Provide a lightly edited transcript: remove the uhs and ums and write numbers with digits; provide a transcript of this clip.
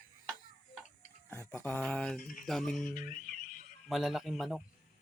Napaka daming malalaking manok.